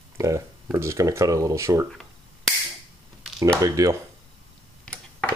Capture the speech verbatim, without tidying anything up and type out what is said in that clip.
Yeah, we're just gonna cut it a little short. No big deal.